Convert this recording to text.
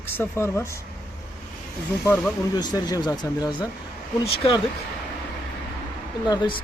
Kısa far var. Uzun far var. Onu göstereceğim zaten birazdan. Bunu çıkardık. Bunlarda bir